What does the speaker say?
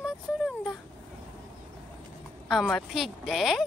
Zorunda. Ama Pig de.